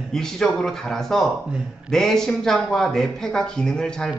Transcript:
일시적으로 달아서 내 심장과 내 폐가 기능을 잘